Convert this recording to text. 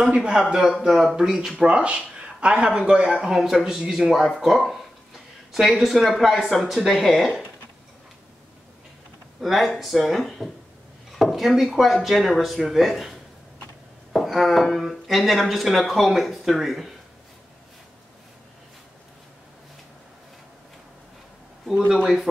Some people have the bleach brush. I haven't got it at home, so I'm just using what I've got. So you're just going to apply some to the hair, like so. You can be quite generous with it. And then I'm just going to comb it through all the way from.